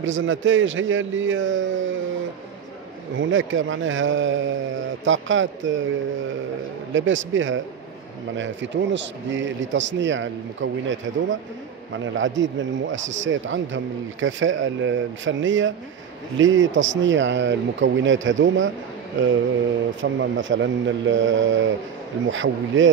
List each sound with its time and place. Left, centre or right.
0.0 s speech: right
6.9 s speech: right
20.0 s speech: right